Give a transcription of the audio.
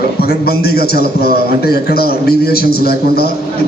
పగడ్బందీగా చాలా అంటే ఎక్కడ డీవియేషన్స్ లేకుండా.